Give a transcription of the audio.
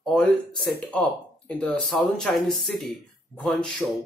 All set up in the southern Chinese city Guangzhou.